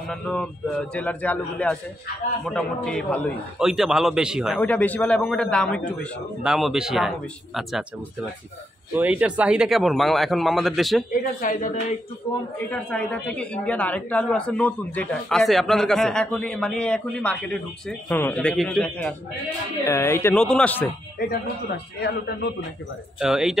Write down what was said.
অন্যান্য জেলার যে আলুগুলো আছে মোটামুটি ভালোই। ওইটা ভালো বেশি হয়, ওইটা বেশি ভালো এবং ওইটার দাম একটু বেশি। দামও বেশি হয়। দামও বেশি। আচ্ছা আচ্ছা, বুঝতে পারছি। তো এইটার চাহিদা কেমন বাংলা এখন আমাদের দেশে? এটার চাহিদাটা একটু কম। এটার চাহিদা থেকে ইন্ডিয়ান আরেকটা আলু আছে নতুন, যেটা আছে আপনাদের কাছে? হ্যাঁ, এখনই মার্কেটে ঢুকছে। দেখি একটু। এইটা নতুন আসছে? এটা নতুন আসছে, এই আলুটা নতুন একেবারে। এইটা।